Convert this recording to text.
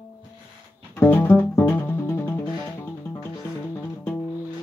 (no speech)